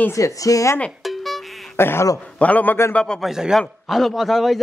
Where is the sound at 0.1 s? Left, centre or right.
Left.